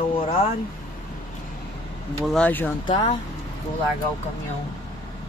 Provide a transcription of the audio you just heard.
O horário. Vou lá jantar. Vou largar o caminhão.